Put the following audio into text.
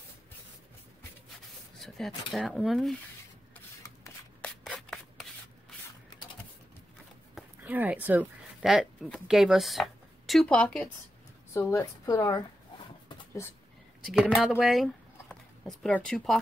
So that's that one. All right, so that gave us two pockets. So let's put our, just to get them out of the way, let's put our two pockets.